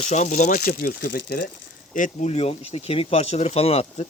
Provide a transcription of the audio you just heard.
Şu an bulamaç yapıyoruz köpeklere. Et bulyon, işte kemik parçaları falan attık.